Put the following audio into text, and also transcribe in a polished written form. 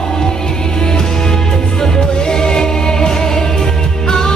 It's the great.